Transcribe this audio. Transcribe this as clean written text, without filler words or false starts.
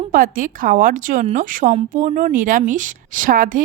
পাতে খাওয়ার জন্য সম্পূর্ণ নিরামিষ স্বাদে।